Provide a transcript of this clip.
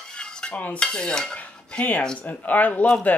On sale pans, and I love that.